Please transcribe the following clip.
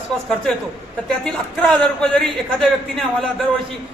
आसपास खर्च येतो. तर त्यातील 11,000 रुपये जरी एखाद्या व्यक्तीने आम्हाला दरवर्षी.